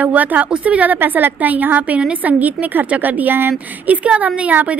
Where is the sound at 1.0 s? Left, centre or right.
Right.